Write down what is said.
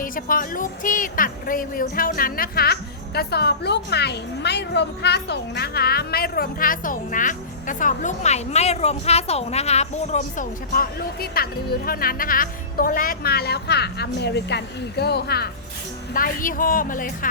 เฉพาะลูกที่ตัดรีวิวเท่านั้นนะคะ กระสอบลูกใหม่ไม่รวมค่าส่งนะคะ ไม่รวมค่าส่งนะ กระสอบลูกใหม่ไม่รวมค่าส่งนะคะปูรวมส่งเฉพาะลูกที่ตัดรีวิวเท่านั้นนะคะ ตัวแรกมาแล้วค่ะ American Eagle ค่ะ ได้ยี่ห้อมาเลยค่ะ